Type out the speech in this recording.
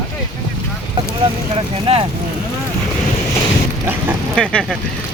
கும்பலா மீன் கிடக்கு என்ன?